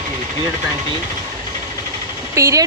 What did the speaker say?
Period panty. Period.